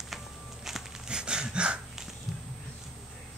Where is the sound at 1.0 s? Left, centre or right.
Centre.